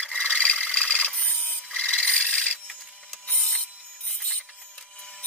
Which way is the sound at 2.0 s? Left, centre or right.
Left.